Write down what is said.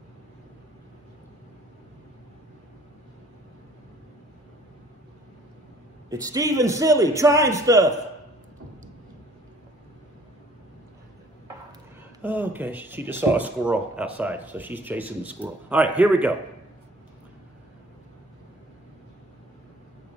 It's Stephen Silly trying stuff. Okay, she just saw a squirrel outside, so she's chasing the squirrel. All right, here we go.